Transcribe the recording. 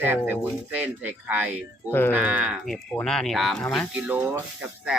ซ่บใส่วุ้นเส้นใส่ไข่ปูนา นี่ปูนานี่ 3 เอามา กิโลแซ่บ